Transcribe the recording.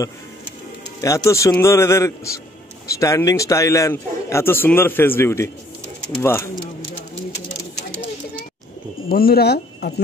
এত সুন্দর এদের standing style and এত সুন্দর ফেস বিউটি, বাহ। বন্ধুরা।